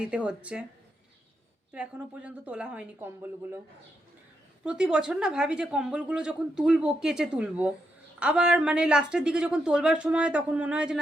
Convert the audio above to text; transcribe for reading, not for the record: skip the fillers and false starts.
দিতে হচ্ছে। তো এখনও পর্যন্ত তোলা হয়নি কম্বলগুলো। প্রতি বছর না ভাবি যে কম্বলগুলো যখন তুলবো কেচে তুলবো, আবার মানে লাস্টের দিকে যখন তোলবার সময় তখন মনে হয় যে না।